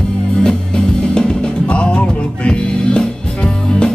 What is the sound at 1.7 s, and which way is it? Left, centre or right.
Music, left.